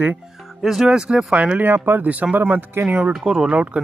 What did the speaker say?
इस डिवाइस के लिए फाइनली यहाँ पर दिसंबर मंथ के न्यू अपडेट को रोल आउट करने।